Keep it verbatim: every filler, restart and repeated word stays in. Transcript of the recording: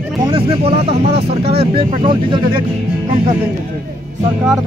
कांग्रेस ने बोला था हमारा सरकार है पेट्रोल डीजल का रेट कम कर देंगे। सरकार।